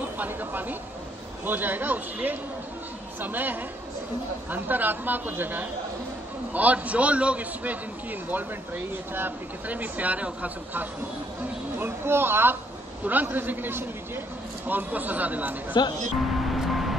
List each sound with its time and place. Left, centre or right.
0.2 s speech: right
11.8 s speech: right
13.0 s speech: right
16.2 s vehicle: centre